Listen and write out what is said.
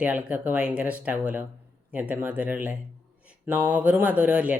കുട്ടികൾക്കൊക്കെ ഭയങ്കര ഇഷ്ടമാവുമല്ലോ ഇങ്ങനത്തെ മധുരമുള്ള. ഓവർ മധുരമില്ല.